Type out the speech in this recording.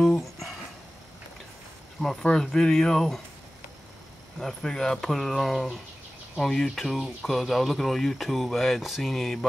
It's my first video. I figured I'd put it on YouTube because I was looking on YouTube. I hadn't seen anybody.